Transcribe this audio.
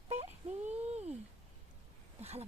เป๊ะนี่ นะคะเรา